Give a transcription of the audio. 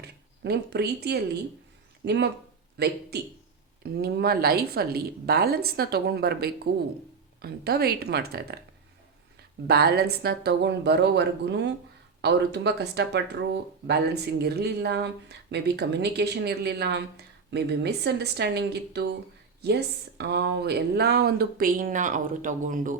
ನಿಮ್ಮ ಪ್ರೀತಿಯಲ್ಲಿ ನಿಮ್ಮ ವ್ಯಕ್ತಿ ನಿಮ್ಮ ಲೈಫಲ್ಲಿ ಬ್ಯಾಲೆನ್ಸ್ನ ತೊಗೊಂಡು ಬರಬೇಕು ಅಂತ ವೆಯ್ಟ್ ಮಾಡ್ತಾ ಇದ್ದಾರೆ. ಬ್ಯಾಲೆನ್ಸ್ನ ತೊಗೊಂಡು ಬರೋವರೆಗೂ ಅವರು ತುಂಬ ಕಷ್ಟಪಟ್ಟರು. ಬ್ಯಾಲೆನ್ಸಿಂಗ್ ಇರಲಿಲ್ಲ, may be communication ಇರಲಿಲ್ಲ, may be misunderstanding ಇತ್ತು. ಎಸ್, ಎಲ್ಲ ಒಂದು ಪೇಯ್ನ ಅವರು ತಗೊಂಡು.